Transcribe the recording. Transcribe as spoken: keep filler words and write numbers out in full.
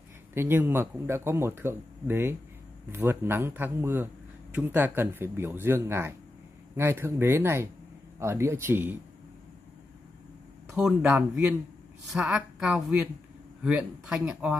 Thế nhưng mà cũng đã có một thượng đế vượt nắng thắng mưa, chúng ta cần phải biểu dương ngài. Ngài thượng đế này ở địa chỉ thôn Đàn Viên, xã Cao Viên, huyện Thanh Oai.